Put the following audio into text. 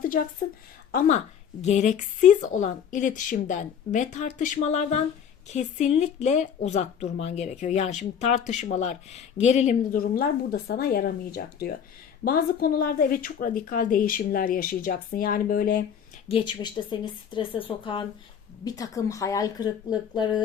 Atacaksın ama gereksiz olan iletişimden ve tartışmalardan kesinlikle uzak durman gerekiyor. Yani şimdi tartışmalar, gerilimli durumlar burada sana yaramayacak diyor. Bazı konularda evet çok radikal değişimler yaşayacaksın. Yani böyle geçmişte seni strese sokan bir takım hayal kırıklıkları,